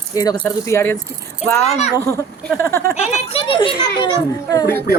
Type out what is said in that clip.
ఏదో ఒకసారి చూపి ఆడియన్స్కి. వామ్మో. ఇప్పుడు.